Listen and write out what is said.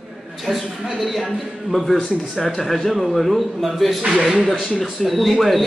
تحاسبت معاه، قال لي عندك. ما مفيرسين ديك الساعة حتى حاجة ما والو. ما مفيرسين. يعني داكشي اللي خصو يكون والو.